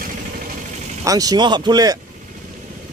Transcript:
आं सिङाव हाबथ'ले।